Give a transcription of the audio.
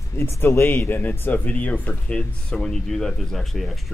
It's delayed, and it's a video for kids, so when you do that, there's actually extra.